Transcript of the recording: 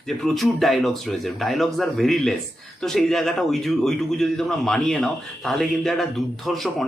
যে প্রচুর ডায়লগস রয়েছে, dialogues are very less. তো সেই জায়গাটা ওইটুকু যদি তোমরা মানিয়ে নাও তাহলে কিন্তু একটা দুর্ধর্ষ।